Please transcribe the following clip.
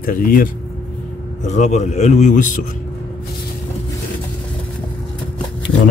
تغيير الرابر العلوي والسفلي.